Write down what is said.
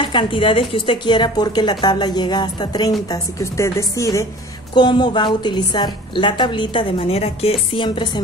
Las cantidades que usted quiera, porque la tabla llega hasta 30, así que usted decide cómo va a utilizar la tablita de manera que siempre se